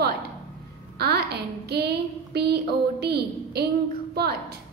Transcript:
Pot. INKPOT, ink pot.